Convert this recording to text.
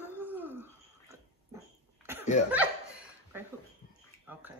Yeah. Okay.